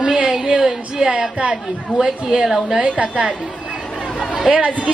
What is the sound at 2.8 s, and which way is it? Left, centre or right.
Speech, right.